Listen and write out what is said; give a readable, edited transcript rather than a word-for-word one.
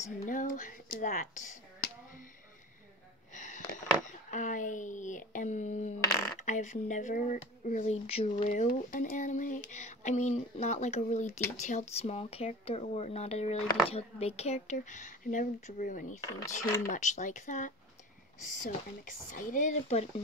Know that I've never really drew an anime. I mean, not like a really detailed small character or not a really detailed big character. I never drew anything too much like that. So I'm excited, but